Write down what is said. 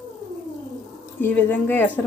ఈ విధంగా ఎసరు.